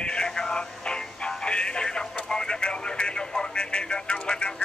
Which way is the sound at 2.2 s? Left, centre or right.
Centre.